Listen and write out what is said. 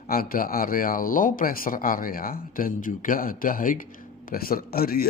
Ada area low pressure area dan juga ada high pressure area.